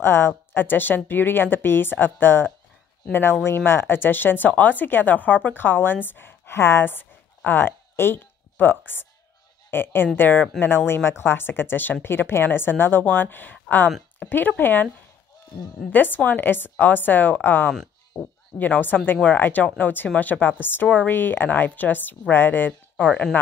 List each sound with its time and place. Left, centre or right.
0.0 s speech: left
15.9 s speech: left
18.1 s speech: left
18.6 s speech: left
22.7 s speech: left